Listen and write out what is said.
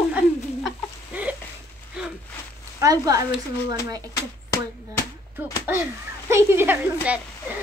I've got every single one right except for the poop. You never said.